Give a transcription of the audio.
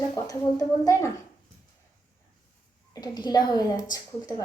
কথা বলতে বলতে না এটা ঢিলা হয়ে যাচ্ছে, খুলতে।